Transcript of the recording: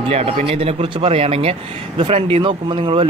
കേട്ടോ. പിന്നെ ഇതിനെക്കുറിച്ച് പറയുകയാണെങ്കിൽ ഇത് ഫ്രണ്ടിൽ നോക്കുമ്പോൾ നിങ്ങൾ.